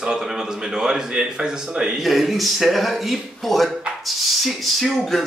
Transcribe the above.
Também uma das melhores, e aí ele faz essa daí. E aí ele encerra e, porra, se o Grande